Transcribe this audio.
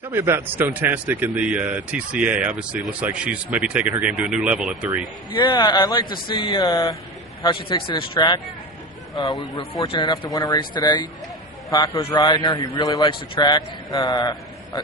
Tell me about Stonetastic in the TCA. Obviously, it looks like she's maybe taking her game to a new level at 3. Yeah, I like to see how she takes to this track. We were fortunate enough to win a race today. Paco's riding her. He really likes the track.